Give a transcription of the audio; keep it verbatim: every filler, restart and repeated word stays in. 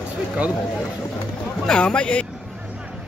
Explicado, Valdir. Não, mas...